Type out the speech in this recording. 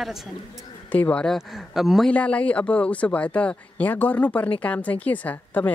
गाह्रो छ नि। त्यही भएर महिलालाई अब उसो भए त यहाँ गर्नुपर्ने काम चाहिँ के छ तपाईँ?